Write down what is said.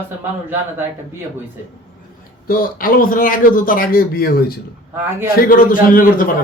মানুষ জানে তার একটা বিয়ে হয়েছে। তো আলম হাসানের আগেও তো তার আগে বিয়ে হয়েছিল, আগে সেই করে তো সংসার করতে পারে।